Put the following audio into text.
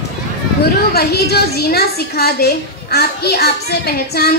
गुरु वही जो जीना सिखा दे, आपकी आपसे पहचान।